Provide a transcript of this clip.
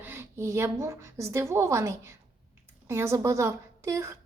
І я був здивований. Я запитав тих.